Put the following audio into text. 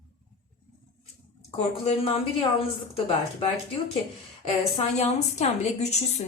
Korkularından biri yalnızlık da belki. Belki diyor ki sen yalnızken bile güçlüsün.